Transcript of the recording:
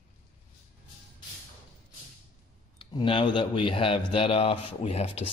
Now that we have that off, we have to